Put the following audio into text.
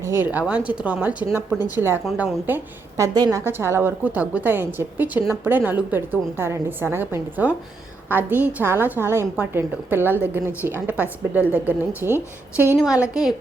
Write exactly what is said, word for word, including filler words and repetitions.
Hair అవాంఛిత రోమాలు చిన్నప్పటి నుంచి లేకుండా ఉంటే పెద్దయినాక చాలా వరకు తగ్గుతాయని చెప్పి చిన్నప్పుడే నలుగు పెడుతూ ఉంటారండి శనగపిండితో. అది చాలా చాలా ఇంపార్టెంట్ పిల్లల దగ్గర నుంచి, అంటే పసిబిడ్డల దగ్గర నుంచి. చేయని వాళ్ళకే.